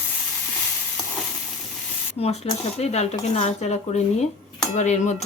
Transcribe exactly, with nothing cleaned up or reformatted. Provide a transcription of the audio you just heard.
মশলার সাথে ডালটাকে নাড়াচাড়া করে নিয়ে এবার এর মধ্যে।